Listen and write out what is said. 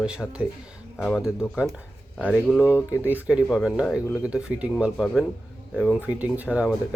সাথে আমাদের দোকান। আর এগুলো কিন্তু স্কেডি পাবেন না, এগুলো কিন্তু ফিটিং মাল পাবেন এবং ফিটিং ছাড়া আমাদের।